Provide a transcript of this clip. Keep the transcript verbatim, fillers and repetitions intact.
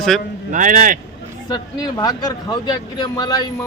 नाही नाही. चटणी भाकर खाऊ द्या की रे मलाई.